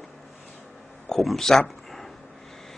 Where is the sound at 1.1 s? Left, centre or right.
Centre.